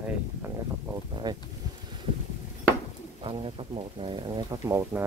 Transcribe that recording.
Ăn ngay phát một này. Ăn ngay phát một này, ăn ngay phát một này.